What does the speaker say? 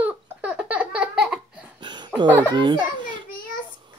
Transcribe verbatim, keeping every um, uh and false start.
Oh, jeez. Olivia's.